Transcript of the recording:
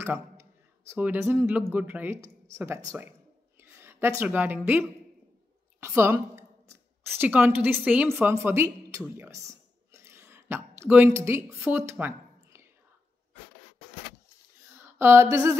Come. So it doesn't look good, right? So that's why. That's regarding the firm. Stick on to the same firm for the 2 years. Now, going to the fourth one. This is